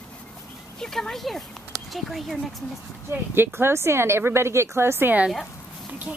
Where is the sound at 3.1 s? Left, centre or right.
Right.